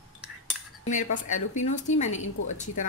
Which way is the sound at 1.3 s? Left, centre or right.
Centre.